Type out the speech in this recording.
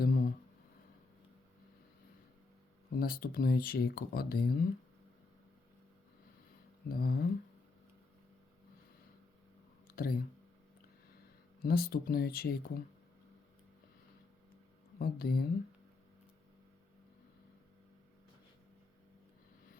В наступну ячейку 1, 2, 3. В наступну ячейку 1,